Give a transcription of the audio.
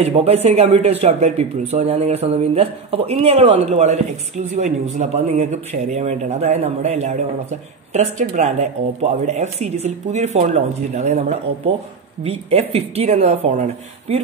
Mobiles and computers to update people. So ഞാൻ നിങ്ങളുടെ സ്വന്തം ഇൻഡസ്. അപ്പോൾ ഇന്ന് ഞങ്ങൾ വന്നിട്ടുള്ള വളരെ എക്സ്ക്ലൂസീവായ ന്യൂസ്, അപ്പോൾ അത് നിങ്ങൾക്ക് ഷെയർ ചെയ്യാൻ വേണ്ടിയിട്ടാണ്. അതായത് നമ്മുടെ എല്ലാവരുടെയും one of the trusted brand Oppo അവരുടെ F സീരീസിൽ പുതിയൊരു ഫോൺ ലോഞ്ച് ചെയ്തിട്ടുണ്ട്. അതായത് നമ്മുടെ ഓപ്പോ F15 എന്ന ഫോണാണ്. അപ്പോൾ ഈ ഒരു